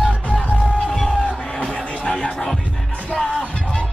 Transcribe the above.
Sky.